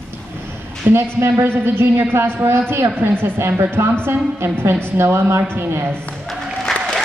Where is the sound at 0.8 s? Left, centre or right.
Right.